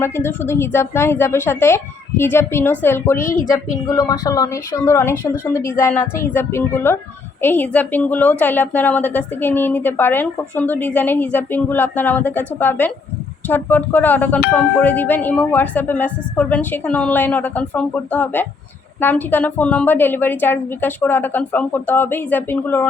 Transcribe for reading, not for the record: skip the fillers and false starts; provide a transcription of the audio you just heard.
কিন্তু শুধু হিজাব না, হিজাবের সাথে হিজাব পিনও সেল করি। হিজাব পিনগুলো মাশাআল্লাহ অনেক সুন্দর, অনেক সুন্দর সুন্দর ডিজাইন আছে হিজাব পিনগুলোর। এই হিজাব পিনগুলোও চাইলে আপনারা আমাদের কাছ থেকে নিয়ে নিতে পারেন। খুব সুন্দর ডিজাইনের হিজাব পিনগুলো আপনারা আমাদের কাছে পাবেন। ঝটপট করে অর্ডার কনফার্ম করে দিবেন। ইমো হোয়াটসঅ্যাপে মেসেজ করবেন, সেখানে online order confirm করতে হবে। নাম, ঠিকানা, phone number, delivery charge বিকাশ করে অর্ডার কনফার্ম করতে হবে। হিজাব পিনগুলোর।